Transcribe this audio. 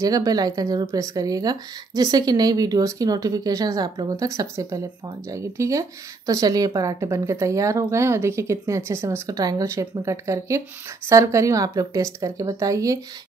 Bell icon जरूर press करिएगा, जिससे कि नई वीडियोस की नोटिफिकेशंस आप लोगों तक सबसे पहले पहुंच जाएगी। ठीक है, तो चलिए पराठे बन के तैयार हो गए हैं और देखिए कितने अच्छे से मैं उसको ट्रायंगल शेप में कट करके सर्व करी हूँ। आप लोग टेस्ट करके बताइए।